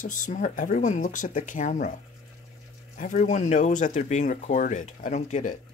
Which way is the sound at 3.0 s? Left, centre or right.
Left.